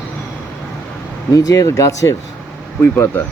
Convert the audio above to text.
নিজের গাছের পুঁই পাতা।